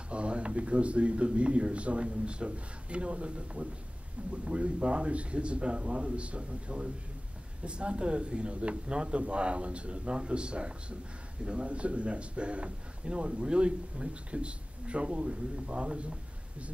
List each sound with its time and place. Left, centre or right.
0.1 s a man's voice: right